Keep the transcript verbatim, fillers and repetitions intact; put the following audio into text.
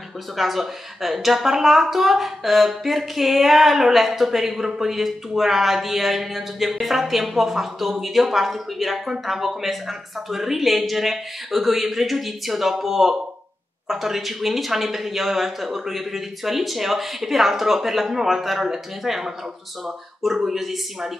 In questo caso eh, già parlato, eh, perché l'ho letto per il gruppo di lettura di Elena Zodiaco. Nel frattempo ho fatto un video a parte in cui vi raccontavo come è stato rileggere Orgoglio e Pregiudizio dopo quattordici quindici anni, perché io avevo letto Orgoglio e Pregiudizio al liceo e peraltro per la prima volta l'ho letto in italiano, ma tra l'altro sono orgogliosissima di